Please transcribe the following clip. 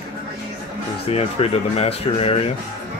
There's the entry to the master area.